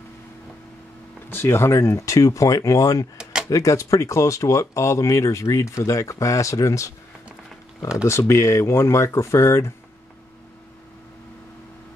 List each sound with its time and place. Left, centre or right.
1.3 s speech: left
8.1 s speech: left